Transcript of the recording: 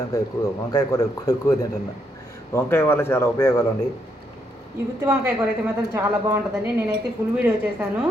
వంకాయ కూర ఎక్కువ ఎక్కువ తింటున్నా. వంకాయ వల్ల చాలా ఉపయోగాలు ఉన్నాయి. ఈ గుత్తి వంకాయ కూర అయితే మాత్రం చాలా బాగుంటుందండి. నేనైతే ఫుల్ వీడియో చేశాను.